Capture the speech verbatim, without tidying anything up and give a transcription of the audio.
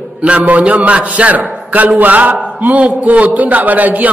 Namanya mahsyar. Keluar muka tu ndak badagiang.